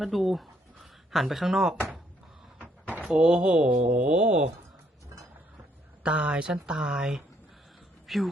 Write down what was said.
แล้วดู หันไปข้างนอก โอ้โห ตายฉันตาย วิว